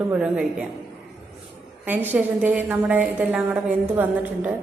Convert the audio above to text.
മുഴുവൻ കഴിക്കാം. അതിന് ശേഷം നമ്മുടെ ഇതെല്ലാം കൂടെ വെന്ത് വന്നിട്ടുണ്ട്.